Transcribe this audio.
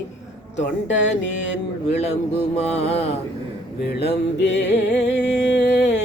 தொண்டனேன் விளம்புமா விளம்பே.